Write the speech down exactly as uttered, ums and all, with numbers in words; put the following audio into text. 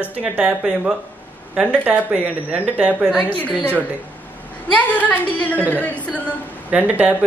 Just ഇങ്ങനെ tap ചെയ്യുമ്പോൾ രണ്ട് ടാപ്പ് ചെയ്യണ്ടില്ല, രണ്ട് ടാപ്പ് ചെയ്ത് കഴിഞ്ഞാൽ സ്ക്രീൻഷോട്ട്. ഞാൻ ഇതുവരെ കണ്ടില്ലല്ലോ റീൽസിലൊന്നും. രണ്ട് ടാപ്പ്.